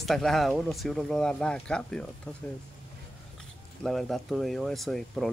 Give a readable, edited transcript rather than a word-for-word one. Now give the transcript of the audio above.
Nada a uno si uno no da nada a cambio. Entonces, la verdad tuve yo ese problema.